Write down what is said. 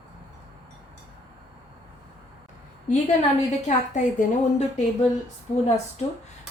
ಈಗ ನಾನು ಇದಕ್ಕೆ ಹಾಕ್ತಾ ಇದ್ದೇನೆ 1 ಟೇಬಲ್ ಸ್ಪೂನಷ್ಟು.